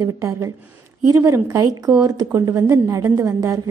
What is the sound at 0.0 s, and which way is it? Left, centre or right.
A woman's voice, right.